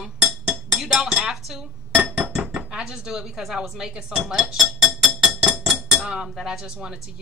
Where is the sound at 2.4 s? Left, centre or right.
Right.